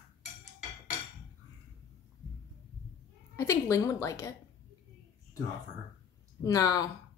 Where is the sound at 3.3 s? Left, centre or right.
Centre.